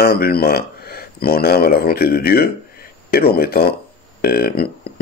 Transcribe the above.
Humblement mon âme à la volonté de Dieu et remettant.